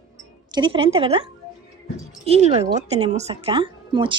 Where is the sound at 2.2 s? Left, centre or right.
Right.